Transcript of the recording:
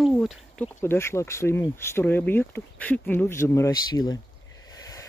Ну вот, только подошла к своему стройобъекту, вновь заморосила.